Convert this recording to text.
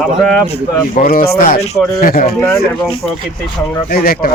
আমরা বড় ওস্তাদ। চলনবিল পরিবেশ উন্নয়ন এবং প্রকৃতি সংরক্ষণ। এই যে একটা।